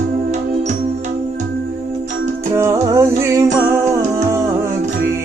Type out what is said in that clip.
త్రాహి మా.